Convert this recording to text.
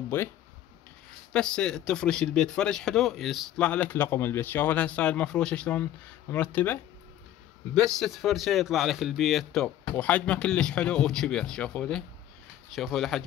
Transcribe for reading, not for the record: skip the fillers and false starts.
بس تفرش البيت فرش حلو يطلع لك لقم البيت. شوفوا لها هاي المفروشه شلون مرتبه، بس تفرشه يطلع لك البيت توب، وحجمه كلش حلو وكبير. شوفوا له، شوفوا له حجم.